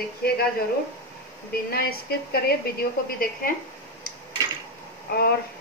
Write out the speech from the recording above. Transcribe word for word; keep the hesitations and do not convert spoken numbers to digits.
देखिएगा ज़रूर, बिना स्किप करिए वीडियो को भी देखें। और।